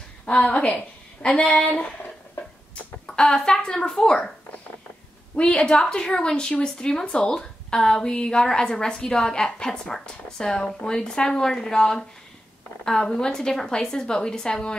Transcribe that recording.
Okay, and then fact number 4. We adopted her when she was 3 months old. We got her as a rescue dog at PetSmart. So when we decided we wanted a dog, we went to different places, but we decided we wanted